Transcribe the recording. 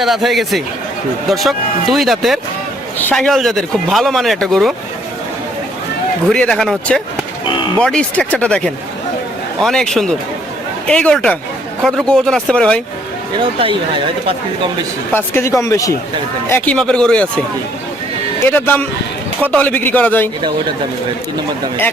দাঁত হয়ে গেছে। দর্শক, দুই দাঁতের শাহিওয়াল জাতের খুব ভালো মানের একটা গরু ঘুরিয়ে দেখানো হচ্ছে। বডি স্ট্রাকচারটা দেখেন, অনেক সুন্দর। এই গরুটা কতটুকু ওজন আসতে পারে ভাই? এটাও তাই ভাই, হয়তো 5 কেজি কম বেশি। 5 কেজি কম বেশি, একই মাপের গরুই আছে। এটার দাম কত হলে বিক্রি করা যায়? এটা ওইটার দামে ভাই, 3 নম্বর দামে।